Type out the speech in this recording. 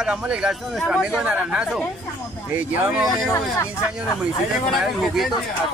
Hagámosle gasto a nuestro amigo Naranjazo. Lleva más o menos 15 años en el municipio de Comadre Juguitos.